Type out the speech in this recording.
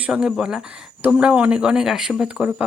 সঙ্গে বলা। তোমরাও অনেক অনেক আশীর্বাদ করো।